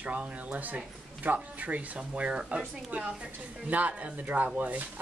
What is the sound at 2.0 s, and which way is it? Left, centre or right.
Speech, right.